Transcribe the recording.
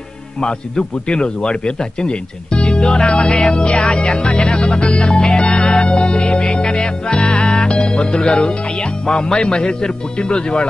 మా సిద్ధు పుట్టినరోజు, వాడి పేరుతో హత్యం చేయించండి. సిద్ధు నామధేయస్య జన్మదిన శుభ సందర్భేన శ్రీ వెంకటేశ్వర. పంతులు గారు, అయ్యా, మా అమ్మాయి మహేశ్వరి పుట్టినరోజు ఇవాళ.